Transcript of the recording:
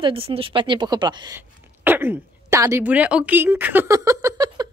To jsem to špatně pochopila. Tady bude okýnko.